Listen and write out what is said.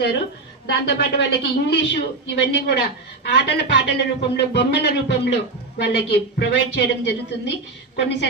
దాంతోపాటు వాళ్ళకి ఇంగ్లీషు ఇవన్నీ కూడా ఆటల పాటల రూపంలో, బొమ్మల రూపంలో వాళ్ళకి ప్రొవైడ్ చేయడం జరుగుతుంది. కొన్ని.